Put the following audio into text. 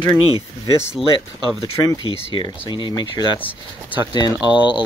Underneath this lip of the trim piece here. So you need to make sure that's tucked in all